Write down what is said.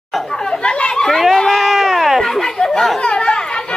Khwv mas.